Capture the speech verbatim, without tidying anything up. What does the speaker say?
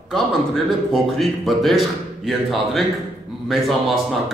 Կամ ընտրել է փոքրիկ բդեշխ, ենթադրենք մեծամասնական։